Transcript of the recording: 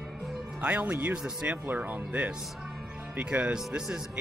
I only use the sampler on this because this is